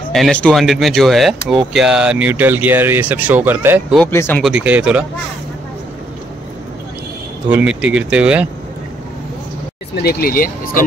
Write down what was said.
NS 200 में जो है वो क्या न्यूट्रल गियर ये सब शो करता है, वो प्लीज़ हमको दिखाइए थोड़ा। धूल मिट्टी गिरते हुए। इसमें देख लीजिए, इसका।